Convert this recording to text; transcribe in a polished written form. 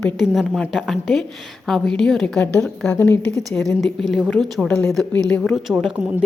పెట్టిందనమాట. అంటే ఆ video recorder Gagan ఇంటికి చేరింది. వీళ్ళెవరూ చూడలేదు. వీళ్ళెవరూ చూడకముందే.